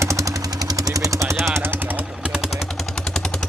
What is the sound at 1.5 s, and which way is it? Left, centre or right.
Jackhammer, right.